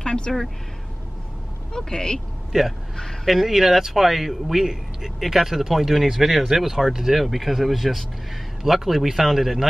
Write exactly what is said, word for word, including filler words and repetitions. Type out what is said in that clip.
They're okay. Yeah. And, you know, that's why we, it got to the point doing these videos, it was hard to do because it was just, luckily we found it at night.